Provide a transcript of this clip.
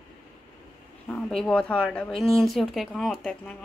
हाँ भाई बहुत हार्ड है भाई, नींद से उठ के कहाँ होता है इतना काम।